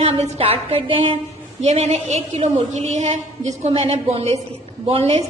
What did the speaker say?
हम स्टार्ट करते हैं। ये मैंने 1 किलो मुर्गी ली है जिसको मैंने बोनलेस।